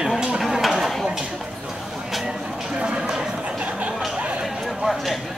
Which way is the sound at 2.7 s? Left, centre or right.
Centre.